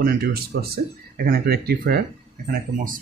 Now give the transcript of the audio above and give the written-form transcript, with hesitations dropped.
Component use করছে। এখানে একটা রেকটিফায়ার, এখানে একটা।